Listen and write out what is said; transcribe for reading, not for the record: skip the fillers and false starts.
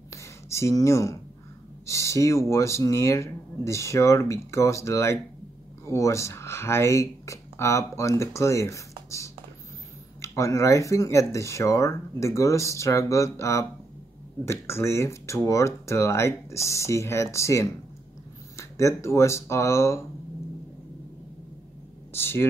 She knew she was near the shore because the light was high up on the cliffs. On arriving at the shore, the girl struggled up the cliff toward the light she had seen. That was all she.